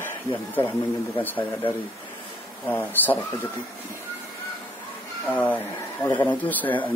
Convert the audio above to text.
Yang telah menyembuhkan saya dari saraf kejepit. Oleh karena itu saya